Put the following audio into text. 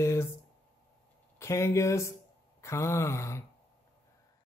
Is Kangaskhan.